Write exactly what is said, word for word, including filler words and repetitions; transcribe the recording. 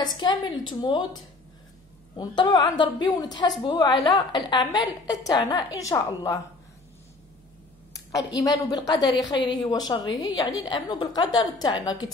الناس كامل تموت ونطلعوا عند ربي ونتحاسبوا على الأعمال تاعنا ان شاء الله. الإيمان بالقدر خيره وشره، يعني نامنوا بالقدر تاعنا. كي.